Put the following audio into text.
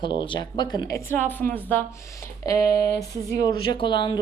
Olacak. Bakın etrafınızda sizi yoracak olan